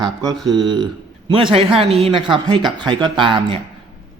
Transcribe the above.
ครับก็คือเมื่อใช้ท่านี้นะครับให้กับใครก็ตามเนี่ย